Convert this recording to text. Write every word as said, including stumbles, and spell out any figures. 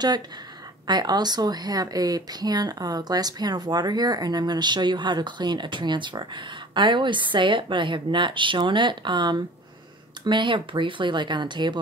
I also have a pan, a glass pan of water here, and I'm gonna show you how to clean a transfer. I always say it, but I have not shown it. Um, I mean, I have briefly, like on the table.